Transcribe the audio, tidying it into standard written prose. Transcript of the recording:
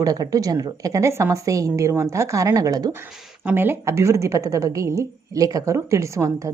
ಬುಡಕಟ್ಟು ಜನರು. ಯಾಕಂದರೆ ಸಮಸ್ಯೆಯ ಹಿಂದಿರುವಂತಹ ಕಾರಣಗಳದು. ಆಮೇಲೆ ಅಭಿವೃದ್ಧಿ ಪಥದ ಬಗ್ಗೆ ಇಲ್ಲಿ ಲೇಖಕರು ತಿಳಿಸುವಂಥದ್ದು.